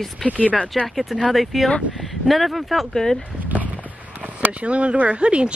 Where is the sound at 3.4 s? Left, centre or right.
Right.